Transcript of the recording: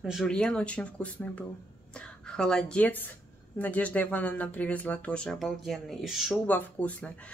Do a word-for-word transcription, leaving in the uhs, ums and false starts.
Жульен очень вкусный был. Холодец Надежда Ивановна привезла тоже обалденный. И шуба вкусная.